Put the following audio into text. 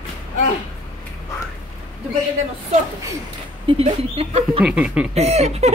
Ah. Yo pensé que de nosotros.